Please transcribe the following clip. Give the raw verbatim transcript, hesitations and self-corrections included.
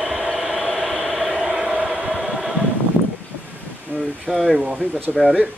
Okay, well I think that's about it.